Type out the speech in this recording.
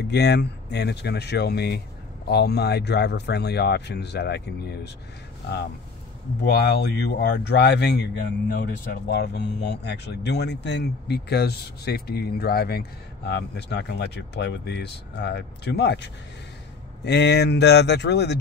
Again, and it's going to show me all my driver-friendly options that I can use. While you are driving, you're going to notice that a lot of them won't actually do anything because safety in driving, it's not going to let you play with these too much. And that's really the